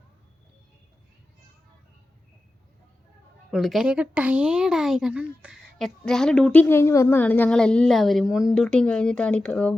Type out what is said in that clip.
പുള്ളിക്കാരിയൊക്കെ ടയേർഡായി. കാരണം രാവിലെ ഡ്യൂട്ടിയും കഴിഞ്ഞ് വന്നതാണ് ഞങ്ങളെല്ലാവരും. മോർണിംഗ് ഡ്യൂട്ടിയും കഴിഞ്ഞിട്ടാണ് ഈ.